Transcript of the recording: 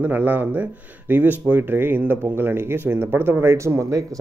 நல்லா வந்து ரிவ்யூஸ் போயிட்டுருக்கு இந்த பொங்கல் அன்னைக்கு. ஸோ இந்த படத்தோட ரைட்ஸும் வந்து.